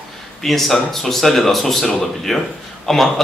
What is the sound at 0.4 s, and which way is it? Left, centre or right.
Speech, centre.